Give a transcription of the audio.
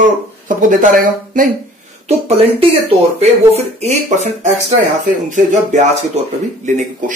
सबको देता रहेगा? नहीं। तो पेनल्टी के तौर पे वो फिर 1% एक्स्ट्रा यहां से उनसे जो ब्याज के तौर पे भी लेने की कोशिश।